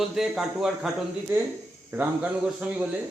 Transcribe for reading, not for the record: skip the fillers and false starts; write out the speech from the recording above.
বলতে কাটোয়ার খাটন্দিতে রামকানু গোস্বামী বলে।